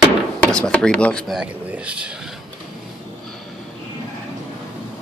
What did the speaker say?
That's my $3 back at least.